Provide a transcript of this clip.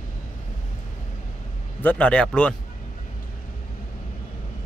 Rất là đẹp luôn.